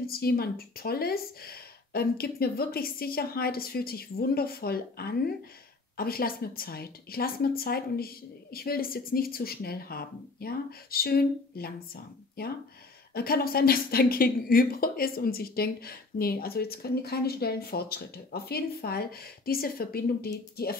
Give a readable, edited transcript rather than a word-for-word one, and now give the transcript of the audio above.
Jemand Tolles, gibt mir wirklich Sicherheit, es fühlt sich wundervoll an, aber ich lasse mir Zeit. Ich lasse mir Zeit und ich will das jetzt nicht zu schnell haben, ja. Schön langsam, ja. Kann auch sein, dass dein Gegenüber ist und sich denkt, nee, also jetzt können keine schnellen Fortschritte. Auf jeden Fall, diese Verbindung, die